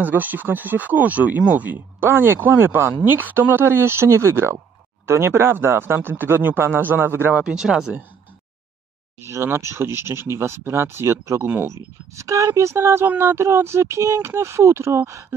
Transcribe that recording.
Z gości w końcu się wkurzył i mówi: Panie, kłamie pan, nikt w tą loterię jeszcze nie wygrał. To nieprawda, w tamtym tygodniu pana żona wygrała 5 razy. Żona przychodzi szczęśliwa z pracy i od progu mówi: Skarbie, znalazłam na drodze piękne futro.